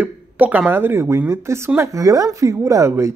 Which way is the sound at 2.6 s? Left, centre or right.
Right.